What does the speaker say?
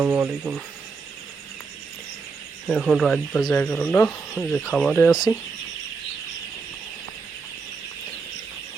আসসালামু আলাইকুম। এখন রাত বাজে 11টা, যে খামারে আছি।